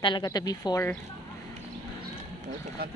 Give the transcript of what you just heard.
Talaga to before.